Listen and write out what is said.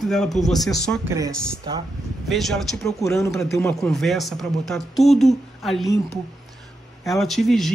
Dela por você só cresce, tá? Vejo ela te procurando para ter uma conversa, para botar tudo a limpo. Ela te vigia.